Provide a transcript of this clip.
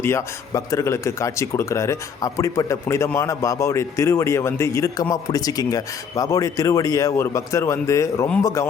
பக்தர்களுக்கு காட்சி கொடுக்குறாரு. அப்படிப்பட்ட புனிதமான பாபாவுடைய திருவடியை வந்து இறுக்கமாக பிடிச்சிக்கிங்க. பாபாவுடைய திருவடியை ஒரு பக்தர் வந்து ரொம்ப கவனம்.